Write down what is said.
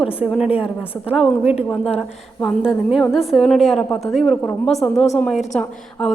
ஒரு சிவனடியார் வேஷத்தில் அவங்க வீட்டுக்கு வந்தாராம். வந்ததுமே வந்து சிவனடியாரை பார்த்தது இவருக்கு ரொம்ப சந்தோஷமாயிருச்சாம். அவர்.